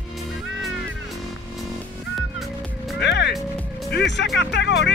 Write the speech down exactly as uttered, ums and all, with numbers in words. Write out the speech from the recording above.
Ei, isso é categoria!